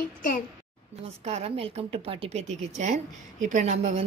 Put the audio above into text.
நமஸ்காரம், welcome to பாட்டி பேத்தி கிச்சன். இப்போ நம்ம வந்து